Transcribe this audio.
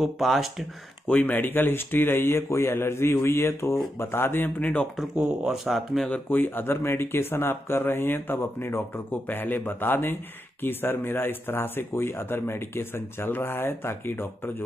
Past कोई medical history रही है, कोई एलर्जी हुई है तो बता दें अपने डॉक्टर को। और साथ में अगर कोई अदर मेडिकेशन आप कर रहे हैं तब अपने डॉक्टर को पहले बता दें कि सर मेरा इस तरह से कोई अदर मेडिकेशन चल रहा है, ताकि डॉक्टर जो।